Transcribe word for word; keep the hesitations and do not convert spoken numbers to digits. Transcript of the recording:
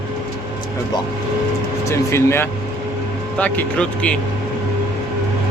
Chyba. W tym filmie. Taki krótki.